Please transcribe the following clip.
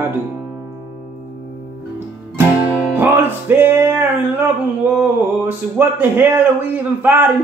I do. All is fair in love and war, so what the hell are we even fighting